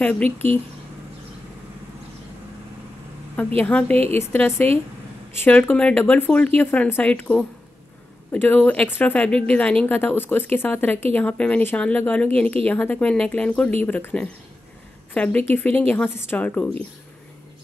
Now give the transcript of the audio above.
Fabric की। अब यहाँ पे इस तरह से शर्ट को मैंने डबल फोल्ड किया फ्रंट साइड को, जो extra fabric designing का था उसको इसके साथ रख के यहाँ पे मैं निशान लगा लूँगी, यानी कि यहाँ तक मैं नेक लाइन को डीप रखना है। फैब्रिक की फीलिंग यहाँ से स्टार्ट होगी।